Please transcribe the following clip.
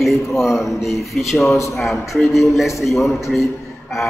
Click on the futures trading. Let's say you want to trade.